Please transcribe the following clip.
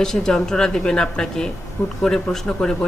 এসে যন্ত্রণা দেবেন আপনাকে, হুট করে প্রশ্ন করে।